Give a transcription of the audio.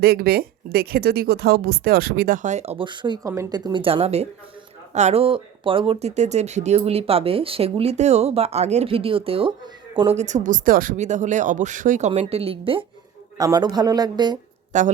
দেখবে, দেখে যদি কোথাও বুঝতে অসুবিধা হয় অবশ্যই কমেন্টে তুমি জানাবে। আরও পরবর্তীতে যে ভিডিওগুলি পাবে সেগুলিতেও বা আগের ভিডিওতেও কোনো কিছু বুঝতে অসুবিধা হলে অবশ্যই কমেন্টে লিখবে, আমারও ভালো লাগবে। তাহলে।